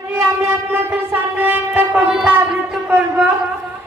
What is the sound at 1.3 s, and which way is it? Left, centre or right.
Train, right.